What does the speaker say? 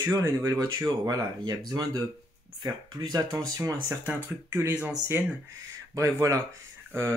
Les nouvelles voitures, voilà, il y a besoin de faire plus attention à certains trucs que les anciennes. Bref, voilà.